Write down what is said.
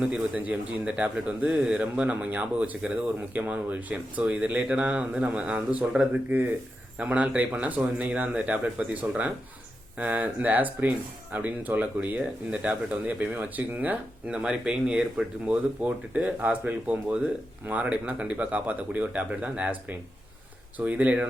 325 mg இந்த tablet வந்து ரொம்ப நம்ம ஞாபகம் வச்சுக்கிறது ஒரு முக்கியமான ஒரு விஷயம். ஸோ இது ரிலேட்டடாக வந்து நான் வந்து சொல்கிறதுக்கு ரொம்ப நாள் ட்ரை பண்ணேன். ஸோ இன்றைக்கி தான் அந்த டேப்லெட் பற்றி சொல்கிறேன். இந்த ஆஸ்பிரின் அப்படின்னு சொல்லக்கூடிய இந்த டேப்லெட்டை வந்து எப்பயுமே வச்சுக்கோங்க. இந்த மாதிரி பெயின் ஏற்படும் போது போட்டுட்டு ஹாஸ்பிட்டலுக்கு போகும்போது மாரடைப்புனா கண்டிப்பாக காப்பாற்றக்கூடிய ஒரு டேப்லெட் தான் இந்த ஆஸ்பிரின். ஸோ இதில்.